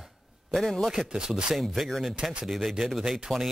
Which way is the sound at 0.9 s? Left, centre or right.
Centre.